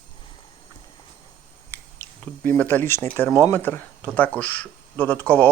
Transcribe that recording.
Тут біметалічний термометр, то також додаткова.